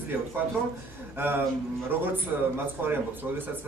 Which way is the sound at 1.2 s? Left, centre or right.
Right.